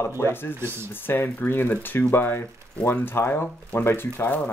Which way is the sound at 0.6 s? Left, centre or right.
Right.